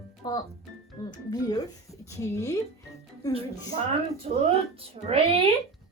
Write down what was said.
Aa, bir, iki, üç. One, two, three.